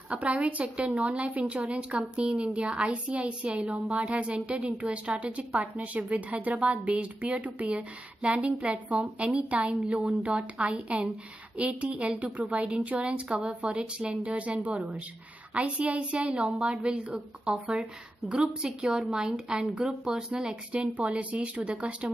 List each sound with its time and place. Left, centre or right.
0.1 s a woman's voice: right
20.7 s a woman's voice: right